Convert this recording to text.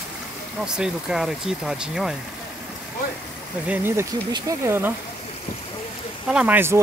Olha o trem do cara aqui, tadinho, olha. Avenida aqui, o bicho pegando, ó. Olha lá mais outro.